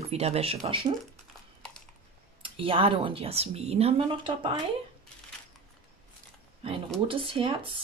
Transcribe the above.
Wieder Wäsche waschen. Jade und Jasmin haben wir noch dabei. Ein rotes Herz.